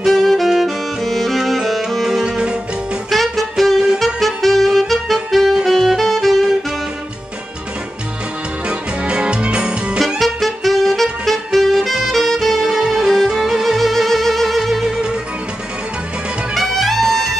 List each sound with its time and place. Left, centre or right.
0.0 s saxophone: centre
2.0 s music: centre
2.4 s music: right
3.1 s saxophone: centre
8.6 s music: right
9.9 s music: centre
16.5 s music: centre